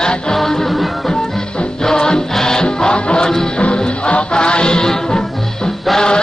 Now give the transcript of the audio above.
และตน โยนแผนของคนอื่นออกไป เกิ